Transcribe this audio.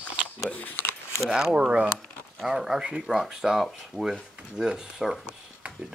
But our sheetrock stops with this surface. It